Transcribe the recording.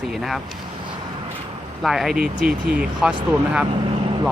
4 นะครับ Line ID GT Costume นะครับ